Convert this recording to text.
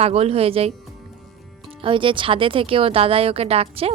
পাগল হয়ে যায়। ওই যে ছাদে থেকে ওর দাদাই ওকে ডাকছে।